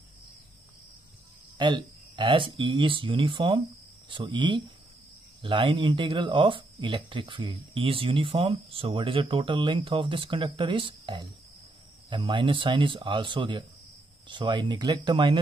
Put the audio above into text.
L, as E is uniform, so E line integral of electric field. E is uniform, so what is the total length of this conductor is L. And minus sign is also there. So I neglect the minus.